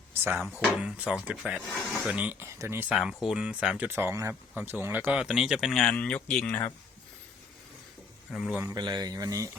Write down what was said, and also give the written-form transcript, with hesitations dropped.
3คูณ2.8ตัวนี้3คูณ3.2นะครับ ความสูงแล้วก็ตัวนี้จะเป็นงานยกยิงนะครับ รวมๆไปเลยวันนี้